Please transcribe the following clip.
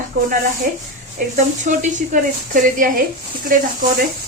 दाखवणार आहे. एकदम छोटीशी खरेदी आहे. इकडे दाखवते.